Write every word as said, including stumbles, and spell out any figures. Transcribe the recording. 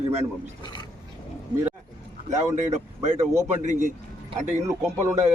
Remand పంపిస్తారు మీరు. లేకుంటే ఇక్కడ బయట ఓపెన్ డ్రింకింగ్ అంటే ఇల్లు కొంపలు ఉన్నాయి.